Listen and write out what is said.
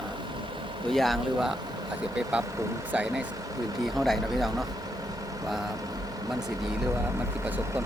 ตัวอย่างหรือว่าอาจจะไปปรับปรุงใส่ในพื้นที่เฮาได้เนาะพี่น้องเนาะ ว่ามันสิดีหรือว่ามันสิประสบความ